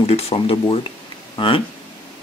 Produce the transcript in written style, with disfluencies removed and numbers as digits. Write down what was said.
It from the board. Alright.